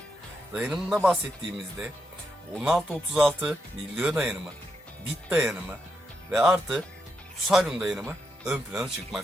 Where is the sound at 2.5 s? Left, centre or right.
Centre.